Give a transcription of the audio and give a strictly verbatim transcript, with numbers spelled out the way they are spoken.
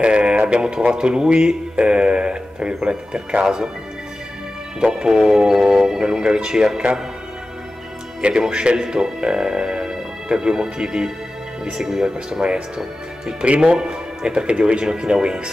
Eh, abbiamo trovato lui, eh, tra virgolette, per caso, dopo una lunga ricerca, e abbiamo scelto eh, per due motivi di seguire questo maestro. Il primo è perché è di origine okinawense.